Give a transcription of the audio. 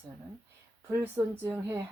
불손증해.